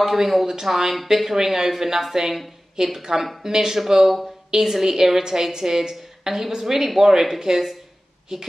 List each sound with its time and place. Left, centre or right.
0.0 s a woman's voice: centre